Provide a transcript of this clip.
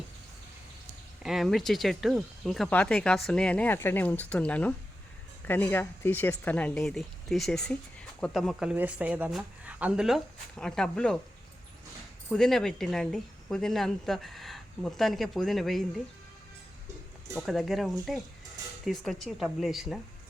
మిర్చి చెట్టు ఇంకా పాతవి కాస్తున్నాయని అట్లనే ఉంచుతున్నాను. కానీ ఇక తీసేస్తానండి. ఇది తీసేసి కొత్త మొక్కలు వేస్తా ఏదన్నా. అందులో ఆ టబ్లో పుదీనా పెట్టినండి. పుదీనా అంత మొత్తానికే పుదీనా పోయింది. ఒక దగ్గర ఉంటే తీసుకొచ్చి టబ్లో వేసిన.